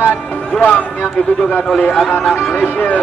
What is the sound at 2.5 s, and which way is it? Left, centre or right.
Speech, left.